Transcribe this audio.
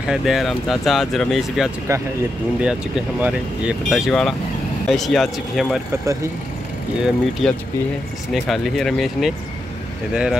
है दयाराम चाचा, आज रमेश भी आ चुका है। ये बूंदे आ चुके हैं हमारे, ये पतासी वाला ऐसी आ चुकी है हमारी पतासी, ये मीठी आ चुकी है, इसने खा ली है रमेश ने। इधर।